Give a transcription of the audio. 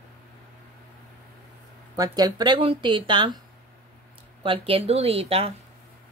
Cualquier preguntita, cualquier dudita.